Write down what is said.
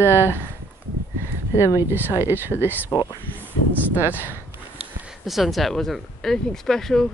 There. And then we decided for this spot instead. The sunset wasn't anything special.